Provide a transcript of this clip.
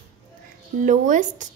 Lowest.